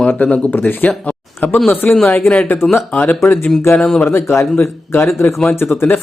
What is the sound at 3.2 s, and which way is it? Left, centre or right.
Speech, left.